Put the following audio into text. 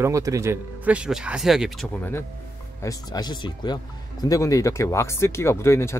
그런 것들을 이제 후레쉬로 자세하게 비춰보면은 아실 수 있고요. 군데군데 이렇게 왁스기가 묻어있는 차.